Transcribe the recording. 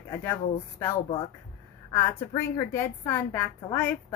A devil's spell book, to bring her dead son back to life.